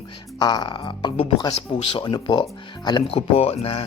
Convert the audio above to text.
pagbubukas puso, ano po. Alam ko po na